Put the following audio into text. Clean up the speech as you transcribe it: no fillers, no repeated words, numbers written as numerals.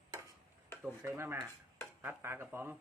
ต้มใส่มาม่า ผัดปลากระป๋อง